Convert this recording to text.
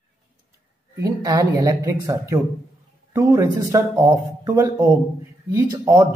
In an electric circuit, two resistors of 12 ohm each are